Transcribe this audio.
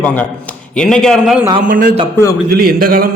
இருப்பாங்க. என்னைக்கா இருந்தாலும் நான் பண்ணது தப்பு அப்படின்னு சொல்லி எந்த காலமும்.